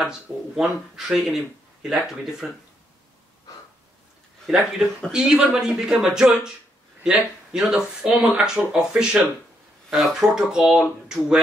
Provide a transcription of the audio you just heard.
One trait in him, he liked to be different. He liked to be different. Even when he became a judge, yeah, you know, the formal, actual, official protocol to wear.